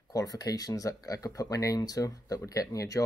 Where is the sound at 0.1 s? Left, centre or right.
Left.